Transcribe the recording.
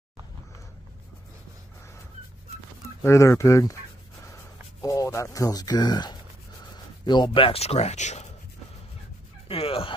Hey there, pig. Oh, that feels good. The old back scratch. Yeah.